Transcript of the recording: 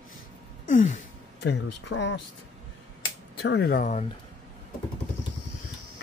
Fingers crossed. Turn it on.